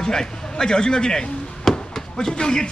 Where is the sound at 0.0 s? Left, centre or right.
Centre.